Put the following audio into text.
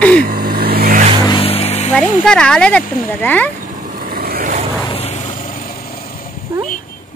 వరి ఇంకా రాలేదట్టుంది కదా.